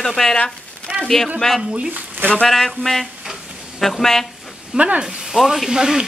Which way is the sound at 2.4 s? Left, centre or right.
Centre.